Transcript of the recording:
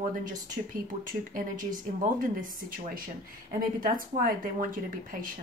Than just two people, two energies involved in this situation. And maybe that's why they want you to be patient.